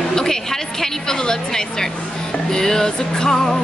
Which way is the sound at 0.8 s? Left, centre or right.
Centre.